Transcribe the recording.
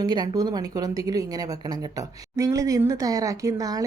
2-3 മണിക്കൂറെന്തെങ്കിലും ഇങ്ങനെ വെക്കണം കേട്ടോ. നിങ്ങളിത് ഇന്ന് തയ്യാറാക്കി നാളെ